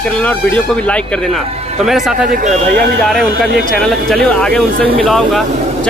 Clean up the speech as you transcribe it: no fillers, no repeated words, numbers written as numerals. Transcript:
कर लेना और वीडियो को भी लाइक कर देना। तो मेरे साथ आज एक भैया भी जा रहे हैं, उनका भी एक चैनल है, तो चलिए आगे उनसे भी मिलाऊंगा।